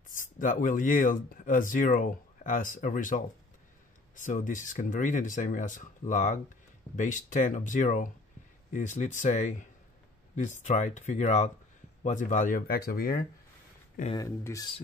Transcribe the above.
That will yield a 0 as a result. So this can be written the same as log base 10 of 0 is, let's say, let's try to figure out what's the value of x over here. And this